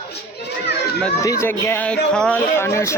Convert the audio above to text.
બધી જગ્યાએ ખલ અને.